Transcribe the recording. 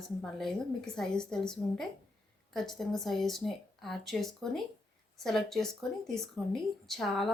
పని లేదు. మీకు సైజెస్ తెలిసి ఉంటే ఖచ్చితంగా సైజెస్ని యాడ్ చేసుకొని సెలెక్ట్ చేసుకొని తీసుకోండి. చాలా.